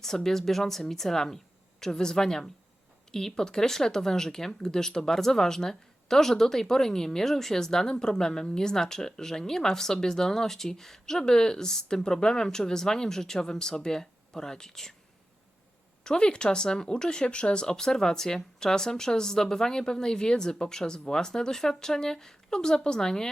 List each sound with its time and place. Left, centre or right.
0.0 s speech: centre
16.0 s speech: left